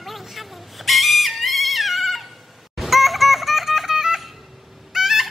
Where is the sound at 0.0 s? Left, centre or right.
Centre.